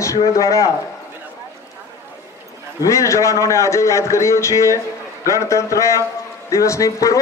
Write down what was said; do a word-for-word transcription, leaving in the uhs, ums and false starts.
શ્રીઓ દ્વારા વીર જવાનોને આજે યાદ કરીએ છીએ. ગણતંત્ર દિવસની પૂર્વ.